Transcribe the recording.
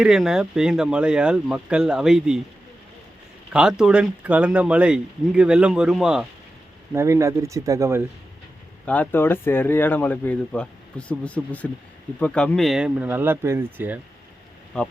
திடீரென பெய்த மழையால் மக்கள் அமைதி. காத்துடன் கலந்த மழை, இங்கு வெள்ளம் வருமா? நவீன் அதிர்ச்சி தகவல். காத்தோட சரியான மழை பெய்யுதுப்பா, புசு புசு புசுன்னு. இப்போ கம்மி, முன்ன நல்லா பெய்ஞ்சிச்சு.